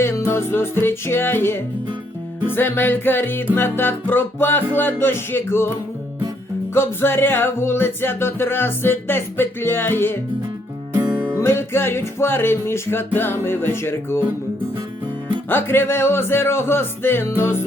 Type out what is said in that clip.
Зустрічає, земелька рідна так пропахла дощиком, Кобзаря вулиця до траси десь петляє, мелькають фари між хатами вечірком, а Криве озеро гостинно.